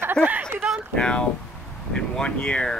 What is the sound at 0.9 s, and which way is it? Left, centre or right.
Speech, centre.